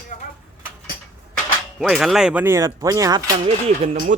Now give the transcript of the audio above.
ห้วย คันไล่บัดนี้ล่ะ พ่อใหญ่หัดตั้งเวทีขึ้น หมู่